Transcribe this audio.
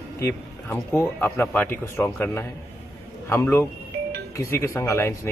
कि हमको अपना पार्टी को स्ट्रॉन्ग करना है। हम लोग किसी के संग अलायंस नहीं।